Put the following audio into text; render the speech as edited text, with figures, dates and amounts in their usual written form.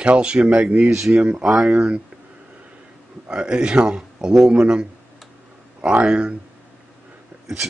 Calcium, magnesium, iron, you know, aluminum, iron. It's